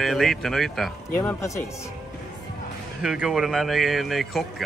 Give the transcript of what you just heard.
Det är en liten yta. Ja, men precis. Hur går det när ni krockar?